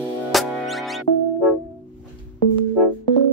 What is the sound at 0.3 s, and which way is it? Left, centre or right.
Music, centre.